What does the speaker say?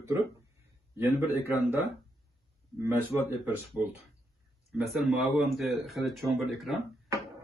تۇرۇپ، يەنە بىر ئېكراندا مەشغۇلات ئېلىپ بېرىشقا بولىدۇ. مەسىلەن، ماۋۇ ئەمدى خېلى چوڭ بىر ئېكران.